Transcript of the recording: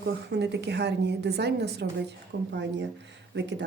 Вони такі гарні дизайн у нас роблять компанія. Викидає.